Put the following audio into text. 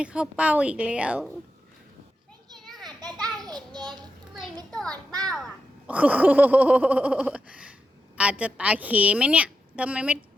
เข้าเป้าอีกแล้ว ไม่กินอาหารแต่ได้เห็นแงทำไมไม่ตอนเป้าอ่ะ โอ้โห อาจจะตาเขไหมเนี่ยทำไมไม่